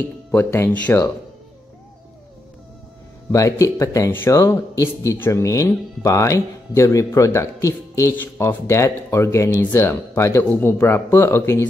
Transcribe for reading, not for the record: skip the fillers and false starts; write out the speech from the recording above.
Potential. Biotic potential is determined by the reproductive age of that organism. Pada umur berapa organism